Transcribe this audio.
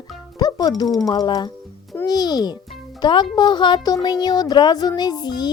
Та подумала: ні, так багато мені одразу не з'їсти.